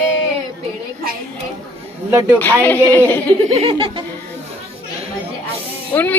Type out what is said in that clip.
पेड़े खाएंगे, लड्डू खाएंगे। उन।